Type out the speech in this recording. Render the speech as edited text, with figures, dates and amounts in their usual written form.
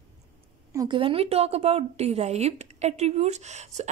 Okay, when we talk about derived attributes, so